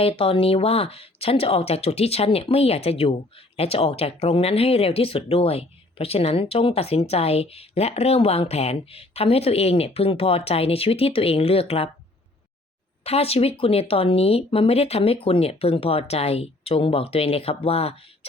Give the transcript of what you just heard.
ตอนนี้ว่าฉันจะออกจากจุดที่ฉันเนี่ยไม่อยากจะอยู่ และจะออกจากตรงนั้นให้เร็วที่สุดด้วย เพราะฉะนั้นจงตัดสินใจและเริ่มวางแผนทำให้ตัวเองเนี่ยพึงพอใจในชีวิตที่ตัวเองเลือกครับ ถ้าชีวิตคุณในตอนนี้มันไม่ได้ทำให้คุณเนี่ยพึงพอใจ จงบอกตัวเองเลยครับว่า